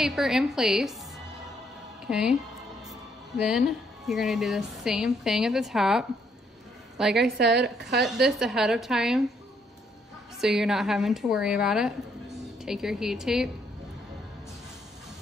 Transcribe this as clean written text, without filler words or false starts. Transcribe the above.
Paper in place, okay? Then you're gonna do the same thing at the top. Like I said, cut this ahead of time so you're not having to worry about it. Take your heat tape.